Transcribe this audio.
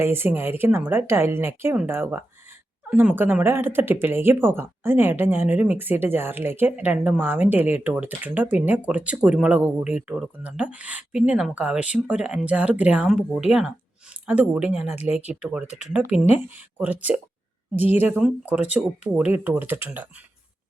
Glazing ആയിരിക്കും നമ്മുടെ ടൈലിനൊക്കെ ഉണ്ടാവുക. നമുക്ക് നമ്മുടെ അടുത്ത ടിപ്പിലേക്ക് പോകാം. അതിനായിട്ട് ഞാനൊരു മിക്സിയുടെ ജാറിലേക്ക് 2 മാവിന്റെ ഇല ഇട്ട് കൊടുത്തിട്ടുണ്ട്. പിന്നെ കുറച്ച് കുരുമുളക് കൂടി ഇട്ട് കൊടുക്കുന്നുണ്ട്. പിന്നെ നമുക്ക് ആവശ്യം ഒരു 5-6 ഗ്രാമ്പ് കൂടിയാണ്. അതുകൂടി ഞാൻ അതിലേക്ക് ഇട്ട് കൊടുത്തിട്ടുണ്ട്. പിന്നെ കുറച്ച് ജീരകം കുറച്ച് ഉപ്പ് കൂടി ഇട്ട് കൊടുത്തിട്ടുണ്ട്.